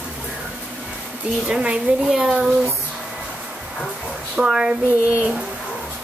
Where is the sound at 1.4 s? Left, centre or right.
Centre.